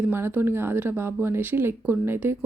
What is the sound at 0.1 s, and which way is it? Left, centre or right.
A woman's voice, right.